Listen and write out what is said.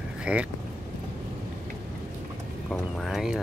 Khét. Con máy.